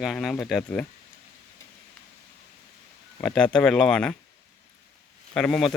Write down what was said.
കാണാൻ പറ്റാത്തത്. വറ്റാത്ത വെള്ളമാണ്. പറമ്പ് മൊത്തം.